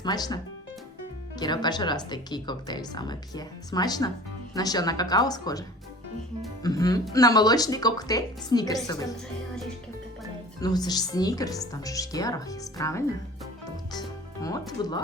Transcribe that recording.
Смачно? Кіра перший раз такий коктейль саме п'є. Смачно? На що, на какао схоже? Угу. На молочний коктейль снікерсовий. Там вже горішки попадаються. Ну, це ж снікерс, там же ж є арахіс, правильно? От, будь ласка.